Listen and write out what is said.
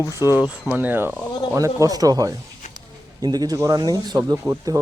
মানে অনেক কষ্ট হয়, কিন্তু কিছু করার নেই, শব্দ করতে হবে।